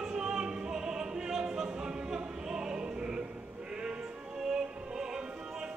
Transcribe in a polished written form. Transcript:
Piazza Santa Croce, e il suo canto.